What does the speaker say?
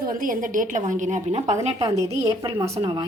இது வந்து எந்த டேட்டில் வாங்கினேன் அப்படின்னா 18ஆம் தேதி ஏப்ரல் மாதம் நான்.